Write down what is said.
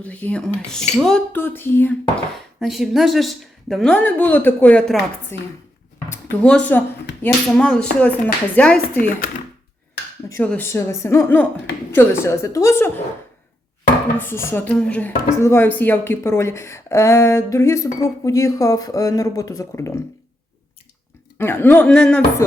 Тут є. Ой, що тут є? Значить, в нас же ж давно не було такої атракції. Того, що я сама лишилася на хазяйстві. Ну, що лишилася? Ну, що лишилася? Того, що, то вже зливаю всі явки і паролі. Другий супруг поїхав на роботу за кордон. Ну, не на все.